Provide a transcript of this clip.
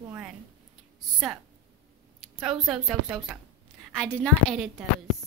One. So. I did not edit those.